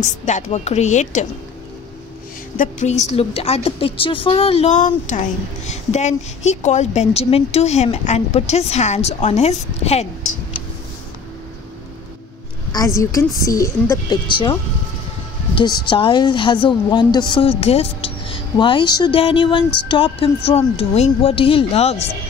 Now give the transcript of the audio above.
That were creative. The priest looked at the picture for a long time. Then he called Benjamin to him and put his hands on his head. As you can see in the picture, this child has a wonderful gift. Why should anyone stop him from doing what he loves?